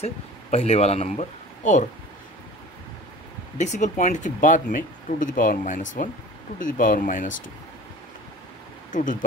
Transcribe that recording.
से पहले वाला नंबर, और डेसिमल पॉइंट के बाद में 2 to the power -1, 2 to the power -2, 2 to the